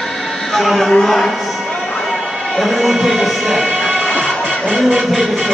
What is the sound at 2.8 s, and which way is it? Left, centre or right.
Music, centre.